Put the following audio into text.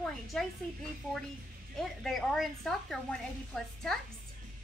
JCP40. They are in stock. They're $180 plus tax.